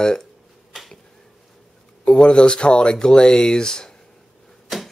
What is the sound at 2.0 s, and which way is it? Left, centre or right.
Speech, left.